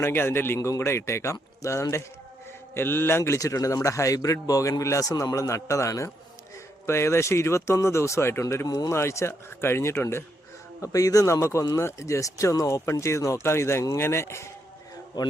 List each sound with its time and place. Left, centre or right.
0.0 s speech: left
2.7 s a man's voice: left
8.6 s speech: left
8.9 s speech: left
10.8 s speech: left
11.8 s a man's voice: left